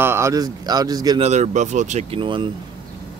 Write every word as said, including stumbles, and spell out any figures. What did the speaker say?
Uh, I'll just I'll just get another buffalo chicken one.